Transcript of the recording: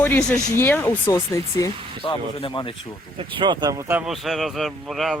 Же ж є у Сосниці. Там уже нема нічого. Так що там, там усе розібрали.